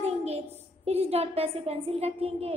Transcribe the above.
देंगे। फिर इस डॉट पर से पेंसिल रखेंगे।